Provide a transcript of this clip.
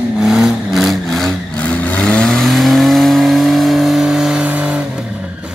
(no speech)